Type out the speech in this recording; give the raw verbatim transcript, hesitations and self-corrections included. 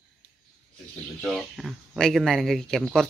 ആ, വൈകുന്നേരം കഴിക്കാം. കുറച്ച്.